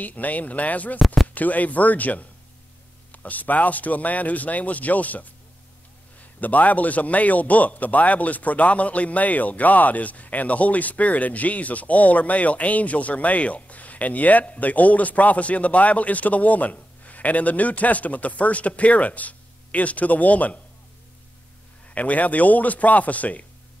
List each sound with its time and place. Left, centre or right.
0.0 s a man's voice: left
0.9 s speech: centre
1.3 s a man's voice: left
6.4 s a man's voice: left
21.8 s a man's voice: left